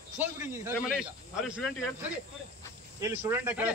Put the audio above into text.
ಹೋಗ್ಬಿಡಿ. Manish, are you student here? ಇಲ್ಲಿ student.